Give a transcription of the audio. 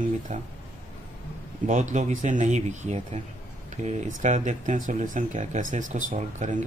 भी था, बहुत लोग इसे नहीं भी किए थे। फिर इसका देखते हैं सॉल्यूशन क्या है, कैसे इसको सॉल्व करेंगे।